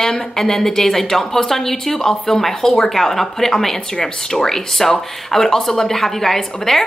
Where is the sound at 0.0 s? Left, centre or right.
Centre.